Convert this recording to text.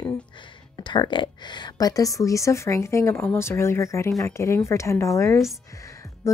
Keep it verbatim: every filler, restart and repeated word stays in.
Target. But this Lisa Frank thing, I'm almost really regretting not getting for ten dollars. Look.